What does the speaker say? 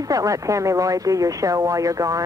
Don't let Tammy Lloyd do your show while you're gone.